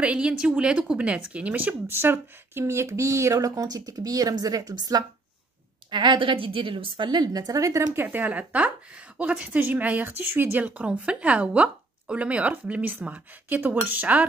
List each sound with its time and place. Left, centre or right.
0.0 s a woman's voice: centre; by 3.3 s right
3.3 s speech: right
7.1 s speech: right
7.9 s a woman's voice: right
10.6 s a woman's voice: centre